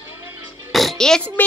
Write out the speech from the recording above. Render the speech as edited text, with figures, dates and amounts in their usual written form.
It's me.